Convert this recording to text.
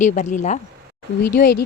ಬರಲಿಲ್ಲ. Video edit.